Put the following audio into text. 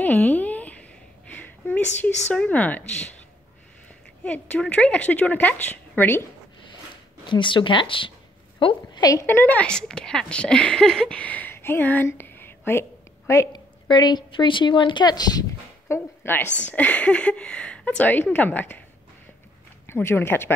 Hey, I missed you so much. Yeah, do you want a treat? Actually, do you want to catch? Ready? Can you still catch? Oh, hey, no, no, no, I said catch. Hang on. Wait, wait. Ready? 3, 2, 1, catch. Oh, nice. That's all right, you can come back. What do you want to catch back?